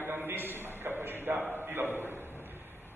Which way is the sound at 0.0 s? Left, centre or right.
Right.